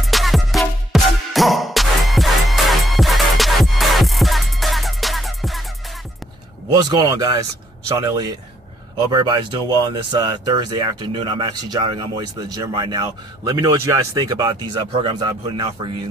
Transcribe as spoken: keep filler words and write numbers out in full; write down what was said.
What's going on, guys? Sean Elliott. Hope everybody's doing well on this uh, Thursday afternoon. I'm actually driving. I'm always to the gym right now. Let me know what you guys think about these uh, programs I'm putting out for you.